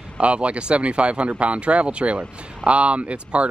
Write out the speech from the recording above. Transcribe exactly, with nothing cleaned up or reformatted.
of like a seventy-five hundred pound travel trailer. Um, it's part